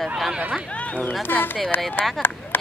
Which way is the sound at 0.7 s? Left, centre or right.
Left.